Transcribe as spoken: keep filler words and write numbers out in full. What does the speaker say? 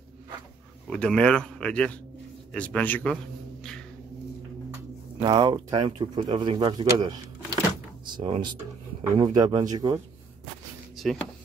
With the mirror right there is bungee cord. Now time to put everything back together. So remove that bungee cord. See?